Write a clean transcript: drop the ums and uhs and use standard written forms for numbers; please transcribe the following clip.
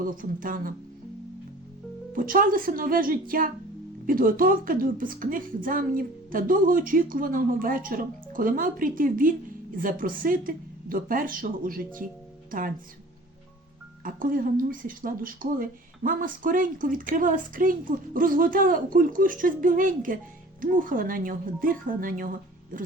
Коло фонтана. Почалося нове життя, підготовка до випускних екзаменів та довгоочікуваного вечора, коли мав прийти він і запросити до першого у житті танцю. А коли Ганнуся йшла до школи, мама скоренько відкривала скриньку, розгортала у кульку щось біленьке, дмухала на нього, дихала на нього.